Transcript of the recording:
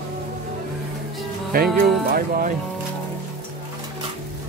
Thank you, bye bye.